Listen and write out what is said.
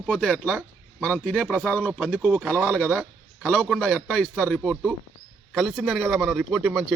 పోతే ఎట్లా? మనం తినే ప్రసాదంలో పంది కొవ్వు కలవాలి కదా, కలవకుండా ఎట్లా ఇస్తారు రిపోర్టు? కలిసిందని కదా మనం రిపోర్ట్ ఇమ్మని.